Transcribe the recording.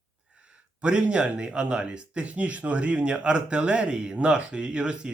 Порівняльний аналіз технічного рівня артилерії нашої і російської.